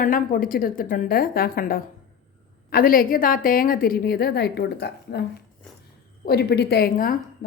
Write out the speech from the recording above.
എണ്ണം പൊടിച്ചെടുത്തിട്ടുണ്ട്. ദാ കണ്ടോ, അതിലേക്ക് ദാ തേങ്ങ തിരുമിയത് ഇതാ ഇട്ട് കൊടുക്കാം. ഒരു പിടി തേങ്ങ.